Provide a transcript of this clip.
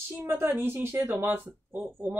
または妊娠していると思